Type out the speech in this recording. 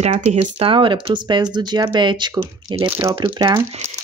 Hidrata e restaura para os pés do diabético. Ele é próprio para